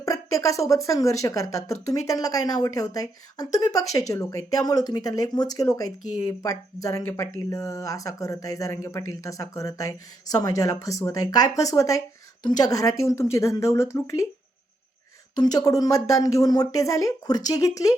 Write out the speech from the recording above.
प्रत्येकासोबत संघर्ष करतात, तर तुम्ही त्यांना काय नावं ठेवताय? आणि तुम्ही पक्षाचे लोक आहेत, त्यामुळे तुम्ही त्यांना एक मोजके लोक आहेत की जरांगे पाटील असा करत आहे, जरांगे पाटील तसा करत आहे, समाजाला फसवत आहे. काय फसवत आहे? तुमच्या घरात येऊन तुमची धनदौलत लुटली, तुमच्याकडून मतदान घेऊन मोठे झाले, खुर्ची घेतली.